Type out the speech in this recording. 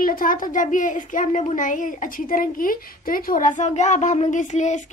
था तो जब ये इसकी हमने बुनाई अच्छी तरह की तो ये थोड़ा सा हो गया। अब हम लोग इसलिए इसकी।